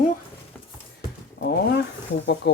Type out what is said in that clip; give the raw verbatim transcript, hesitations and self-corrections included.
О, упаковка.